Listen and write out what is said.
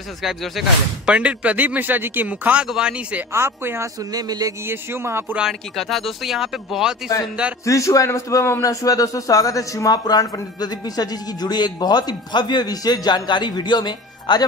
Subscribe जोर से कर दें। पंडित प्रदीप मिश्रा जी की मुखाग्वानी से आपको यहाँ सुनने मिलेगी ये शिव महापुराण की कथा। दोस्तों यहाँ पे बहुत ही सुंदर श्री शिवाय नमस्ते शिवाय। दोस्तों स्वागत है शिव महापुराण पंडित प्रदीप मिश्रा जी की जुड़ी एक बहुत ही भव्य विशेष जानकारी वीडियो में। आज।